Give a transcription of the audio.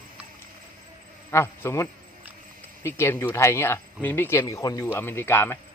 อ่ะสมมุติ พี่เกมอยู่ไทยเงี้ยอ่ะมีพี่เกมอีกคนอยู่อเมริกาไหม